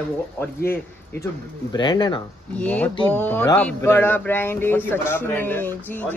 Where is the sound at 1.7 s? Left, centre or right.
Centre.